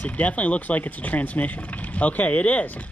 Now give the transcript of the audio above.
It definitely looks like it's a transmission. Okay, it is.